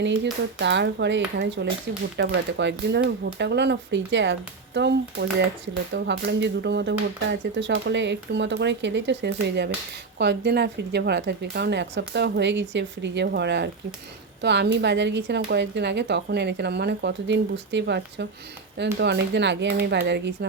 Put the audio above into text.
নিয়েছি। তো তারপরে এখানে চলে এসেছি ভুট্টা পোড়াতে। কয়েকদিন ধরে ভুট্টাগুলো না ফ্রিজে একদম পচে যাচ্ছিলো, তো ভাবলাম যে দুটো মতো ভুট্টা আছে, তো সকলে একটু মতো করে খেলেই তো শেষ হয়ে যাবে, কয়েকদিন আর ফ্রিজে ভরা থাকবে, কারণ এক সপ্তাহ হয়ে গেছে ফ্রিজে ভরা আর কি। তো আমি বাজার গিয়েছিলাম কয়েকদিন আগে, তখন এনেছিলাম, মানে কতদিন বুঝতেই পারছো, তো অনেকদিন আগে আমি বাজার গিয়েছিলাম।